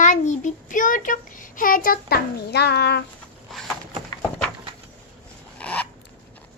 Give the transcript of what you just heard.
입이 뾰족해졌답니다.